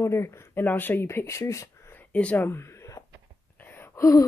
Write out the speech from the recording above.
Order, and I'll show you pictures. Is.